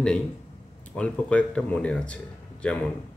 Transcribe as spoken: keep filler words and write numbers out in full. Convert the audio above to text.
নেই, অল্প কয়েকটা মনে আছে, যেমন।